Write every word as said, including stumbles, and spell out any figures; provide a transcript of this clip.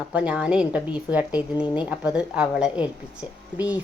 അപ്പോൾ ഞാൻ കേട്ടോ ബീഫ് കട്ട് ചെയ്ത് നിന്ന്. അപ്പോൾ അത് അവളെ ഏൽപ്പിച്ച് ബീഫ്.